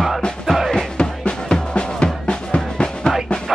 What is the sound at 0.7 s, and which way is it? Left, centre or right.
Music, left.